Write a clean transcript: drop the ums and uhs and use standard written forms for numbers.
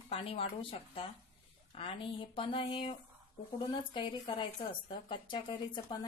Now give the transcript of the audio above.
पाणी वाढवू शकता. आणि हे पन्ह हे उकडूनच कैरी करायचं असतं, कच्च्या कैरीचं पन्ह.